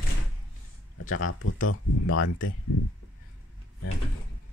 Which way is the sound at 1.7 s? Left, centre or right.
Left.